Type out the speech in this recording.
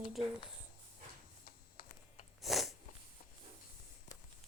Gidiyoruz.